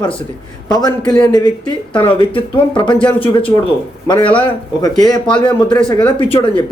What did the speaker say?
పరిస్థితి. పవన్ కళ్యాణ్ అనే వ్యక్తి తన వ్యక్తిత్వం ప్రపంచానికి చూపించకూడదు. మనం ఎలా ఒక కేఏ పాల్వే ముద్రేసాం కదా పిచ్చోడు అని చెప్పి.